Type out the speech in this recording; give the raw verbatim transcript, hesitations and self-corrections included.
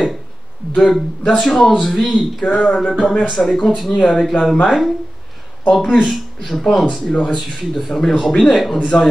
d'assurance vie que le commerce allait continuer avec l'Allemagne. En plus, je pense, il aurait suffi de fermer le robinet en disant.